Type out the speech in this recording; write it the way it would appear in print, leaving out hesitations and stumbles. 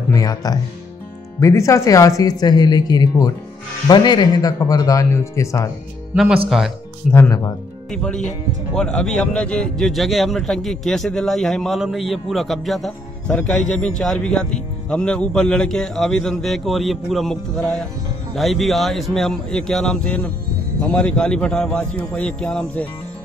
में आता है। विदिशा से आशीष सहेले की रिपोर्ट। बने रहें द खबरदार न्यूज के साथ। नमस्कार, धन्यवाद। पड़ी है और अभी हमने जो जगह हमने टंकी कैसे दिलाई है मालूम नहीं। ये पूरा कब्जा था, सरकारी जमीन 4 बीघा थी, हमने ऊपर लड़के आवेदन दे के और ये पूरा मुक्त कराया। 2.5 बीघा इसमें हम एक क्या नाम से हमारे काली पठार वासियों का एक क्या नाम से।